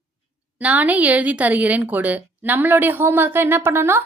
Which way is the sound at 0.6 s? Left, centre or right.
Right.